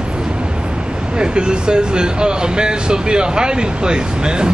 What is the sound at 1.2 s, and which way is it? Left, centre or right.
Speech, right.